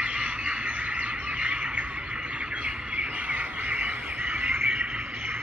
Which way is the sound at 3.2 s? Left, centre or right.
Right.